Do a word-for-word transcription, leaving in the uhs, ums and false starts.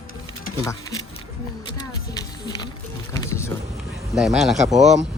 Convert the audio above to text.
นี่ปะ หนึ่งเก้าสี่ศูนย์ เก้าสี่ศูนย์ได้มาแล้วครับผม